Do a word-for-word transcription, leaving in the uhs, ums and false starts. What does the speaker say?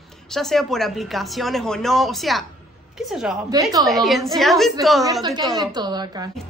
Ya sea por aplicaciones o no, o sea, qué sé yo, De todo. Experiencias, de todo, de todo. Que hay de todo acá.